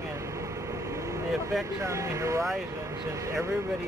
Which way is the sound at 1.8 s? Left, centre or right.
Right.